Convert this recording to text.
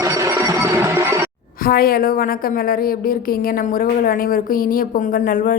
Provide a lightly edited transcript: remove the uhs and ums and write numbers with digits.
Hi, hello, வணக்கம். எல்லோரும் எப்படி இருக்கீங்க? நம் உறவுகள் அனைவருக்கும் இனிய பொங்கல் நல்வாழ்த்து.